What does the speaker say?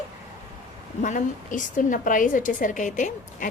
మనం ఇస్తున్న ప్రైస్ వచ్చేసరికి అయితే.